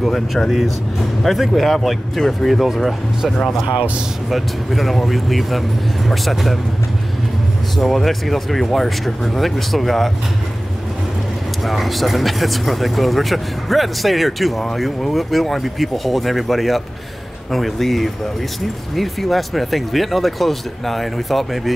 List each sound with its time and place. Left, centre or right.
0.0 s speech: centre
3.6 s speech: right
4.3 s speech: centre
7.7 s speech: centre
11.6 s speech: centre